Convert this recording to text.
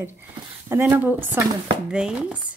And then I bought some of these.